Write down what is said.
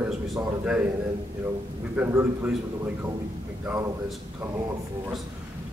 As we saw today, and then, you know, we've been really pleased with the way Kobe McDonald has come on for us.